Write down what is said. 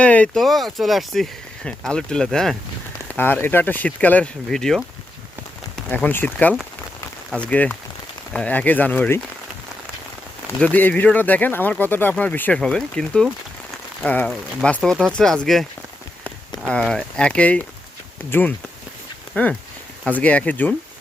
এই তো চলে আসছি আলুর টিলাতে। হ্যাঁ, আর এটা একটা শীতকালের ভিডিও। এখন শীতকাল, আজকে 1 জানুয়ারি। যদি এই ভিডিওটা দেখেন আমার কথাটা আপনার বিশ্বাস হবে, কিন্তু বাস্তবতা হচ্ছে আজকে 1 জুন। হ্যাঁ, আজকে 1 জুন।